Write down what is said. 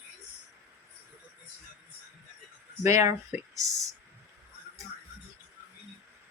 Bare face.